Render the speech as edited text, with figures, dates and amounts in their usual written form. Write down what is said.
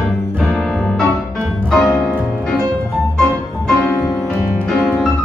(no speech)